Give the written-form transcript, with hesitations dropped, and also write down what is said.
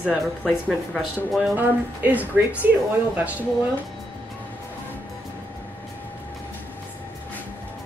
A replacement for vegetable oil. Is grapeseed oil vegetable oil?